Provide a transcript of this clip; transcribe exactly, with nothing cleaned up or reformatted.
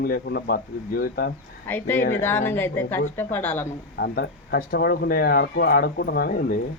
లేకుండా బతుకు జీవితం. అయితే నిదానంగా అయితే కష్టపడాలను. అంత కష్టపడకుండా అడుకు అడుక్కుంటున్నాను ఏంది?